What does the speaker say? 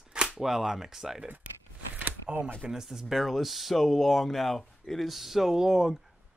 Well, I'm excited. Oh my goodness, this barrel is so long now. It is so long.